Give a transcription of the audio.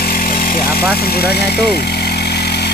Seperti apa semburannya itu?